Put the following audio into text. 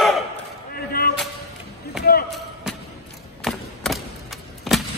There you go. Keep it up.